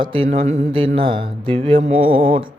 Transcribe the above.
నొందిన దివ్యమూర్తి.